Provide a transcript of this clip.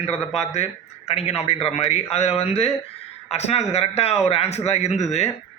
பார்த்து கணிக்கணும் அப்படின்ற மாதிரி. அதில் வந்து அர்ச்சனாவுக்கு கரெக்டாக ஒரு ஆன்சர் தான் இருந்தது.